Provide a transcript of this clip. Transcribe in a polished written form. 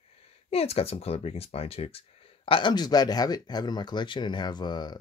Yeah, it's got some color breaking spine ticks. I'm just glad to have it in my collection, and have